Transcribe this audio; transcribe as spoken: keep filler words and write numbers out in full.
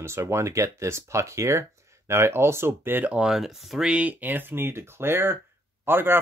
So I wanted to get this puck here. Now I also bid on three Anthony Duclair autograph.